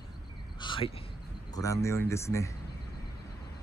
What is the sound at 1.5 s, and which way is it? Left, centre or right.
Speech, centre.